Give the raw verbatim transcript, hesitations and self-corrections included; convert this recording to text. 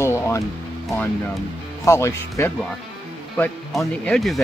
On, on um, polished bedrock, but on the edge of